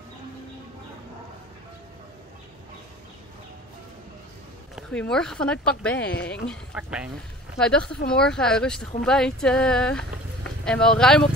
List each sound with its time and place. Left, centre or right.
4.7 s speech: centre
6.0 s speech: left
6.4 s speech: centre